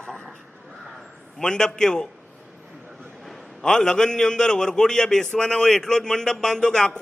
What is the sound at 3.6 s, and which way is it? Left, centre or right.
A man's voice, centre.